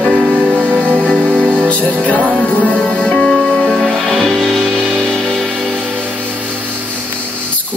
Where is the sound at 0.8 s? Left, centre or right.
Right.